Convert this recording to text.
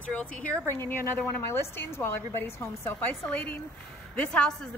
Realty here, bringing you another one of my listings while everybody's home self-isolating. This house is the